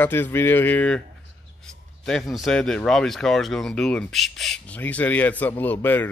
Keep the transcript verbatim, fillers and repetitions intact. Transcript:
Got this video here. Stephen said that Robbie's car is gonna do, and psh, psh. He said he had something a little better.